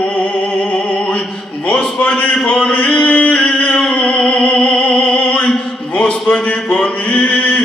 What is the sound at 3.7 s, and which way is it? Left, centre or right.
Music, left.